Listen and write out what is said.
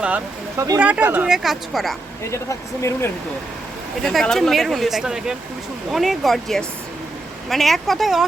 সবই পুরাটা জুড়ে কাজ করা। এই যেটা থাকতেছে মেরুনের ভিতর। এটা থাকছে মেরুন, দেখেন খুবই সুন্দর, অনেক গর্জিয়াস, মানে এক কথায়।